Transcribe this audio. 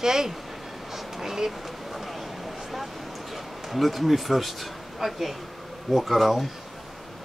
Okay, I leave. Let me first walk around.